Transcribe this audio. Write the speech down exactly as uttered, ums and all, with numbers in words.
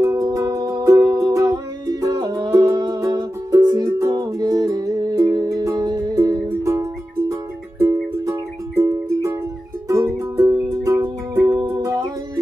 Aira, sitongere. Oh,